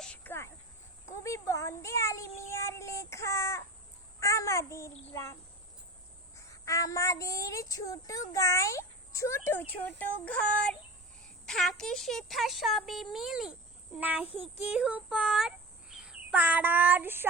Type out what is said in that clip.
নমস্কার। কবি বন্দে আলী মিয়ার লেখা আমাদের গ্রাম। আমাদের ছোট গায়ে ছোট ছোট ঘর, থাকে সেথা সবে মিলে নাহি কেহ পর। পাড়ার।